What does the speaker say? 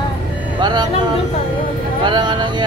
Parang anong nangyari.